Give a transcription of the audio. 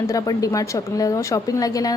नंतर आपण डीमार्ट शॉपिंगला जाऊ. शॉपिंगला गेल्या.